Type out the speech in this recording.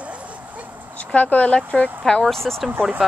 Chicago Electric Power System, 45.